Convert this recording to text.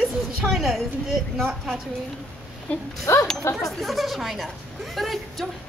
This is China, isn't it? Not Tatooine? Of course this is China, but I don't.